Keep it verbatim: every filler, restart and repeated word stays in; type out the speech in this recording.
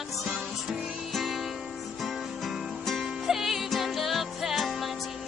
And trees, paving the path my.